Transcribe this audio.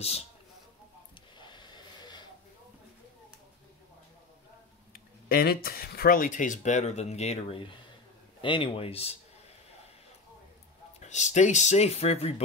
And it probably tastes better than Gatorade. Anyways, stay safe, everybody.